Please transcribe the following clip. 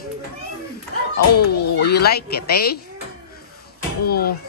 Oh, you like it, eh? Oh.